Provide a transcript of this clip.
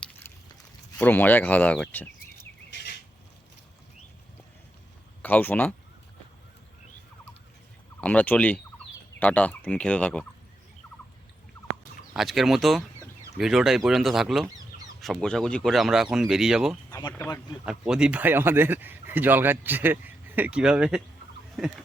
পুরো মজায় খাওয়া দাওয়া করছে। খাও সোনা, আমরা চলি, টাটা, তুমি খেতে থাকো। আজকের মতো ভিডিওটা এই পর্যন্ত থাকলো। সব গোছাগুছি করে আমরা এখন বেরিয়ে যাব। আর প্রদীপ ভাই আমাদের জল খাচ্ছে কিভাবে।